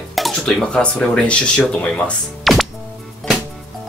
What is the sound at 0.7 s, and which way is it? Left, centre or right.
Speech, centre.